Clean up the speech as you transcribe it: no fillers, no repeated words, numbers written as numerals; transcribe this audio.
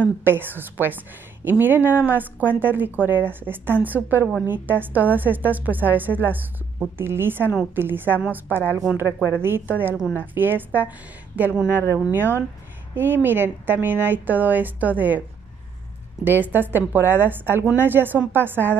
En pesos, pues. Y miren nada más cuántas licoreras, están súper bonitas. Todas estas pues a veces las utilizan o utilizamos para algún recuerdito de alguna fiesta, de alguna reunión. Y miren, también hay todo esto de estas temporadas. Algunas ya son pasadas.